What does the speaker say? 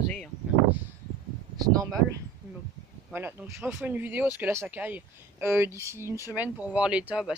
Hein. C'est normal. Voilà, donc je referai une vidéo parce que là ça caille d'ici une semaine pour voir l'état, bah,